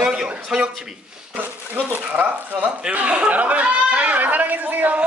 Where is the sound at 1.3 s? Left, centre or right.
Right.